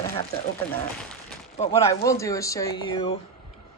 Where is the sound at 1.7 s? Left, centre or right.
Centre.